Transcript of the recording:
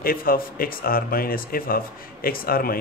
F of xr minus f of xr.